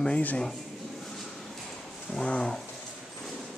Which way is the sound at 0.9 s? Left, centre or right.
Centre.